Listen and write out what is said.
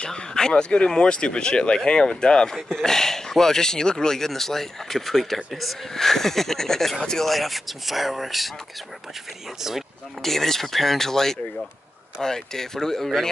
Come on, let's go do more stupid shit, like hang out with Dom. Wow, Jason, you look really good in this light. Complete darkness. We're about to go light off some fireworks because we're a bunch of idiots. David is preparing to light. There you go. All right, Dave, what are we running?